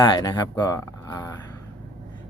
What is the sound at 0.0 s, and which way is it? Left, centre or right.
Speech, centre.